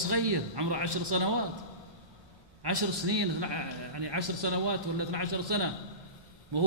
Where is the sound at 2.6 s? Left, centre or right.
Right.